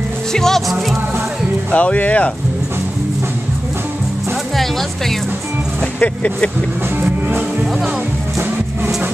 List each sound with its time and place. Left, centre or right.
0.3 s speech: centre
1.7 s speech: left
5.9 s speech: left
7.0 s music: right